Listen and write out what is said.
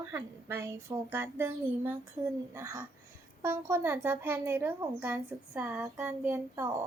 หันไปโฟกัสเรื่องนี้มากขึ้นนะคะ บางคนอาจจะ plan ในเรื่องของการศึกษาการเรียนต่อ